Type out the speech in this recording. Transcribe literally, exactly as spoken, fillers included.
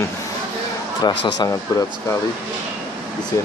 Terasa sangat berat sekali di sini.